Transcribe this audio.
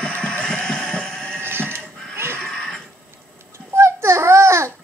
What the heck?